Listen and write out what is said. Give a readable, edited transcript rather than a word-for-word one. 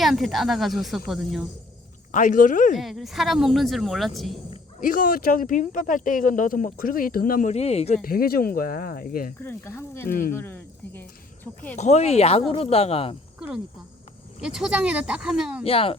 한테 따다가 줬었거든요. 아, 이거를? 네, 그래서 사람 먹는 줄 몰랐지. 이거 저기 비빔밥 할 때 이거 넣어서 뭐 그리고 이 돈나물이 이거 되게 좋은 거야 이게. 그러니까 한국에는 이거를 되게 좋게 거의 약으로다가. 그러니까 이 초장에다 딱 하면 야.